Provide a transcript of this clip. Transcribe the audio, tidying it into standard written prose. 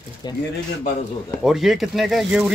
ये ओरिजिनल 1200 होता है। और ये कितने का है? ये?